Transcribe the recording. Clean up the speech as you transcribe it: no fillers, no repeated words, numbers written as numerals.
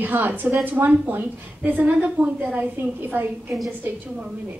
Hard. So that's one point. There's another point that I think, if I can just take 2 more minutes.